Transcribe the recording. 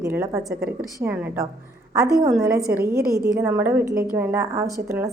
രീതിയിലുള്ള പച്ചക്കറി കൃഷിയാണ് കേട്ടോ. അധികമൊന്നുമില്ല, ചെറിയ രീതിയിൽ നമ്മുടെ വീട്ടിലേക്ക് വേണ്ട ആവശ്യത്തിനുള്ള.